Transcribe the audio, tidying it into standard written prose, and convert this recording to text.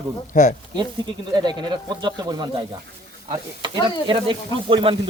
গরু। হ্যাঁ। এর থেকে কিন্তু এই দেখেন, এটা পর্যাপ্ত পরিমাণ জায়গা। আর এটা একটু পরিমাণ কিন্তু।